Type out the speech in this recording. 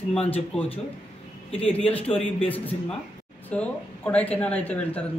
Cinema అని చెప్పుకోవచ్చు. ఇది real story based cinema. So Kodaikanal అయితే వెళ్తారు.